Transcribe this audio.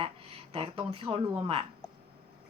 แต่ตรงที่เขารวมอ่ะ